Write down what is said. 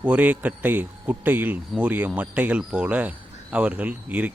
ஒரே கட்டை குட்டையில் மூறிய மட்டைகள் போல அவர்கள்.